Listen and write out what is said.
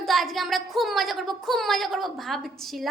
তো আজকে আমরা খুব মজা করব, খুব মজা করব ভাবছিলাম।